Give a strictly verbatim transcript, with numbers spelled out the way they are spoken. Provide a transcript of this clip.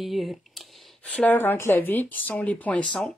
Fleurs enclavées qui sont les poinçons.